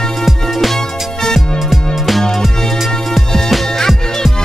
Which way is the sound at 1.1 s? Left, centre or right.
Centre.